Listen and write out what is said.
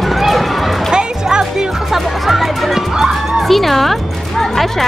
Ay, si Abdi yung kasama ko sa library. Sino? Ah, siya?